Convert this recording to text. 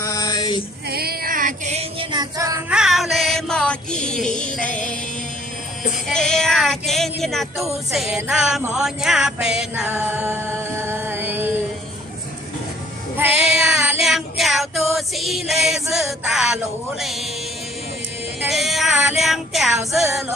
嘿啊，今年那装好嘞，莫记嘞。嘿啊，今年那都是那莫伢贝呢。嘿啊，两条都是嘞是大路嘞。嘿啊，两条是。